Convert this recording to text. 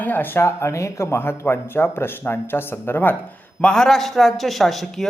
अशा अनेक महत्त्वाच्या प्रश्नांच्या संदर्भात महाराष्ट्र राज्य शासकीय.